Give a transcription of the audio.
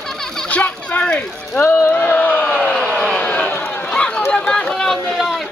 Chuck Berry. Oh! Battle the battle on the ice.